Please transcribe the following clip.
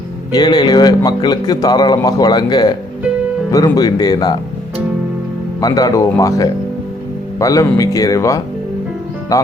ஏழை எளிய மக்களுக்கு தாராளமாக வழங்க விரும்புகின்றேனா? மன்றாடுவோமாக. வல்லமை மிக்க இறைவா,